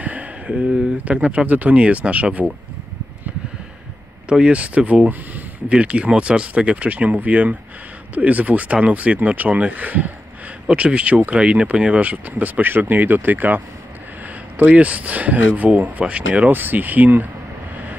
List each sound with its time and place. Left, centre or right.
0.0 s speech: right
4.3 s speech: right
16.5 s speech: right